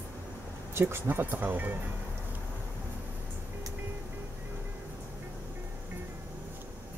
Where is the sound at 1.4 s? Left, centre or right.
Right.